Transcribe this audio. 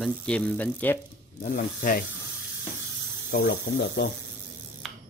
Đánh chim, đánh chép, đánh lăng xê, câu lục cũng được luôn.